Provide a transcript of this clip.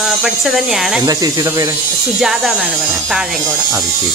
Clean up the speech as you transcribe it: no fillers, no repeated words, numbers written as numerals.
പഠിച്ചത് തന്നെയാണ്. എന്താ ചേച്ചിയുടെ പേര്? സുജാത എന്നാണ് പറയുന്നത്, താഴെങ്കോട്. അത് ശരി.